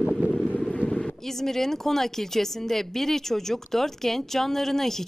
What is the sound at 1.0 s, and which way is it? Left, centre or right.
Speech, centre.